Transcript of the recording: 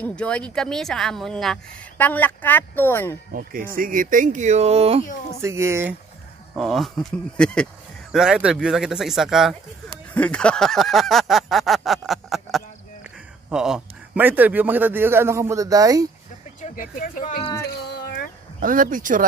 Enjoy gid kami sa amon nga panglakaton. Okay, sige. Thank you. Thank you. Sige. Oo. Naka-interview na kita sa isa ka. Oo. May interview man kita diyo. Ano kamo, daday? Picture, picture, picture. Ano na picture?